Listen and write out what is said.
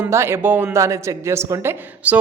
ఉందా, ఎబోవ్ ఉందా అనేది చెక్ చేసుకుంటే సో